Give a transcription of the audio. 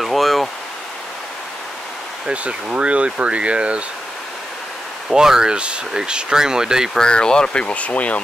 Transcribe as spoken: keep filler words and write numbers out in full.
As well. It's just really pretty, guys. Water is extremely deep here. A lot of people swim.